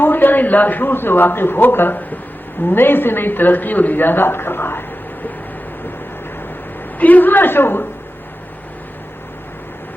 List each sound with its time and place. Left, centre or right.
0.0 s a man's voice: left
7.0 s a man's voice: left